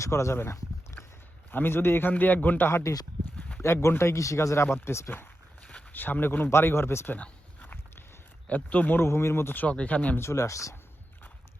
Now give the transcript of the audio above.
করা যাবে না। আমি যদি এখান দিয়ে 1 ঘন্টা হাঁটি, 1 ঘন্টায় কৃষিকাজের আবাদ পেছবে, সামনে কোনো বাড়িঘর পেছবে না। এত মরুভূমির মতো চক এখানে আমি চলে আসছি।